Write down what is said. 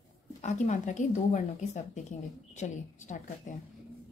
आ की मात्रा के दो वर्णों के शब्द देखेंगे। चलिए स्टार्ट करते हैं।